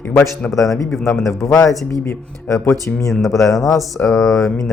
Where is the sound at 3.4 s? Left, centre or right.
Left.